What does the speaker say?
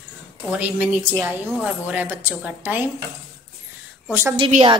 और ये मैं नीचे आई हूँ और हो रहा है बच्चों का टाइम और सब्जी भी आ।